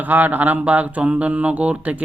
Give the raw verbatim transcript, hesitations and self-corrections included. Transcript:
ঘাট, আরামবাগ, চন্দননগর থেকে।